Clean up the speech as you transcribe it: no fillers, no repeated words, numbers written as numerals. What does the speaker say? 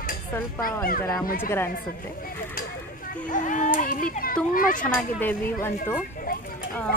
ಸ್ವಲ್ಪ ಒಂಥರ ಮುಜುಗರ ಅನಿಸುತ್ತೆ. ಇಲ್ಲಿ ತುಂಬ ಚೆನ್ನಾಗಿದೆ ವ್ಯೂ ಅಂತೂ.